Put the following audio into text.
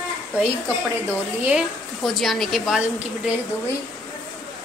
भाई कपड़े धो लिए, तो फौजी आने के बाद उनकी भी ड्रेस धो गई।